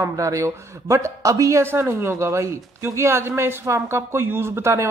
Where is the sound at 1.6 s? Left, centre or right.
Right.